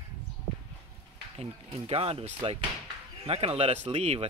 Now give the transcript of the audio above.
And God was like, not going to let us leave.